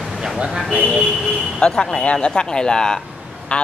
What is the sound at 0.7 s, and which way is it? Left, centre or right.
Speech, centre.